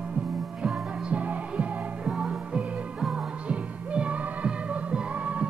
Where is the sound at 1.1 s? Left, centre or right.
Centre.